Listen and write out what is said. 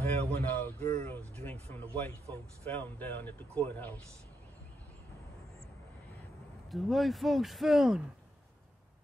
Have one of our girls drink from the white folks' fountain down at the courthouse. The white folks' fountain.